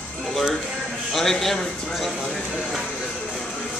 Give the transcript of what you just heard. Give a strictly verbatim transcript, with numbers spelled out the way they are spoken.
Alert. Oh, hey, Cameron. What's up, buddy?